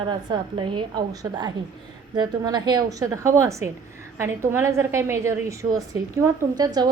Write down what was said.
असं आपलं हे औषध आहे. जर तुम्हाला हे औषध हवं असेल आणि तुम्हाला जर काही मेजर इश्यू असतील किंवा तुमच्या जवळ.